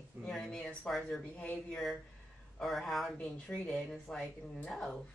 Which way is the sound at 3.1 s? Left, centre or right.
Centre.